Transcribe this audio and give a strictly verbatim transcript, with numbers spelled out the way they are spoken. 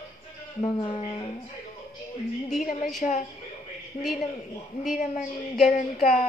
Mga, hindi naman siya, hindi na, hindi naman ganun ka.